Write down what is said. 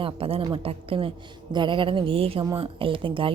அப்போ தான் நம்ம டக்குன்னு கடகடன்னு வேகமாக எல்லாத்தையும் காலி.